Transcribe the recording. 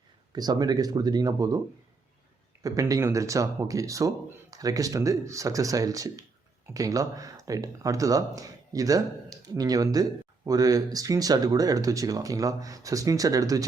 Okay, submit request கொடுத்துட்டிங்கன்னா போதும். இப்போ பெண்டிங் வந்துருச்சா? Okay, so request வந்து சக்ஸஸ் ஆயிடுச்சு. ஓகேங்களா? ரைட். அடுத்ததாக இதை நீங்கள் வந்து ஒரு ஸ்க்ரீன்ஷாட்டு கூட எடுத்து வச்சுக்கலாம். ஓகேங்களா? ஸோ ஸ்க்ரீன்ஷாட் எடுத்து வச்சு.